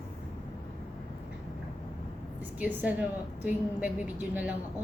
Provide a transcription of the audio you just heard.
Excuse ano, tuwing nagbibideo na lang ako.